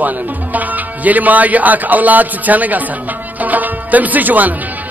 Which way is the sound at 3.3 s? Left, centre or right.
Right.